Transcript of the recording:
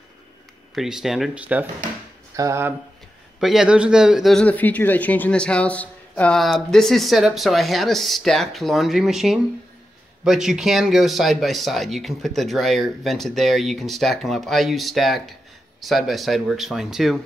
Pretty standard stuff. But yeah, those are the features I changed in this house. This is set up so I had a stacked laundry machine, but you can go side by side. You can put the dryer vented there. You can stack them up. I use stacked. Side by side works fine too.